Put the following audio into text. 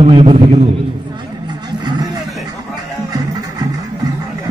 അഭ്യർത്ഥിക്കുന്നു.